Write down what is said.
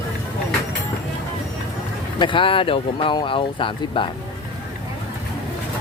แม่ค้าเดี๋ยวผมเอา30 บาท